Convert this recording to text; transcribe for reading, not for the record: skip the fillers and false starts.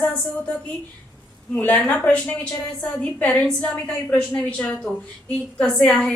असं होतं की मुलांना प्रश्न विचारायचा आधी पेरेंट्सला आम्ही काही प्रश्न विचारतो की कसे आहे.